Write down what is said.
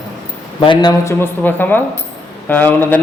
ভাইয়ের নাম হচ্ছে মোস্তফা কামাল। ওনাদের।